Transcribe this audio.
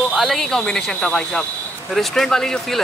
अलग ही कॉम्बिनेशन था भाई साहब, रेस्टोरेंट वाली जो फील।